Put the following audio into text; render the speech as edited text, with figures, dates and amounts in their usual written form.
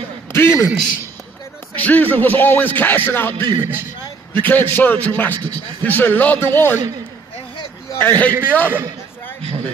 Demons. Jesus was always casting out demons. You can't serve two masters. He said, love the one and hate the other.